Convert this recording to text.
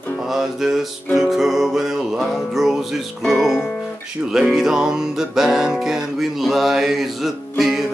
As death took her when the wild roses grow, she laid on the bank and wind lies a thief.